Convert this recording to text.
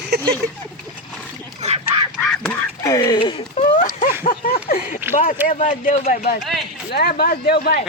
બસ એ બસ દેવભાઈ, બસ લે બસ દેવભાઈ.